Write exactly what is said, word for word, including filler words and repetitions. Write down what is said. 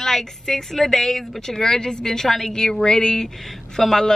Like six little days, but your girl just been trying to get ready for my little